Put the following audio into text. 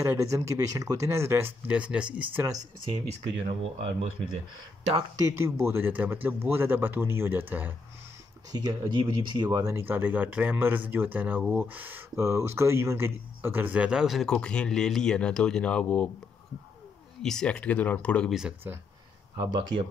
Thyroidism के patient को होते हैं ना रेस्टलेसनेस, इस तरह सेम इसके जो है ना वो ऑलमोस्ट मिलते हैं। टॉकटेटिव बहुत हो जाता है, मतलब बहुत ज़्यादा बातूनी हो जाता है, ठीक है, अजीब अजीब सी आवाज़ें निकालेगा। ट्रेमर्स जो होता है ना वो उसका इवन के अगर ज़्यादा उसने कोकेन ले ली है ना तो जनाब वो इस एक्ट के दौरान फुड़क भी सकता है। आप बाकी आप।